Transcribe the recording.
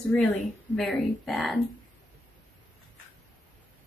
Really very bad.